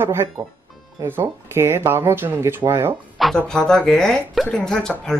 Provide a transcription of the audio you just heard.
할 거. 그래서 이렇게 나눠주는 게 좋아요. 먼저 바닥에 크림 살짝